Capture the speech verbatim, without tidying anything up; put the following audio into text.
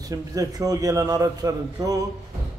Şimdi bize çoğu gelen araçların çoğu.